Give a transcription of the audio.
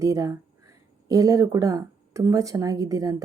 ಇದ್ದೀರಾ? ಎಲ್ಲರೂ ಕೂಡ ತುಂಬ ಚೆನ್ನಾಗಿದ್ದೀರಾ ಅಂತ.